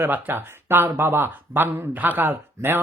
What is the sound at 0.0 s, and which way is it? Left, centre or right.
Speech, right.